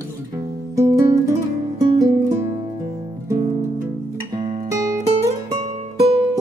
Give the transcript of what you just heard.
(no speech)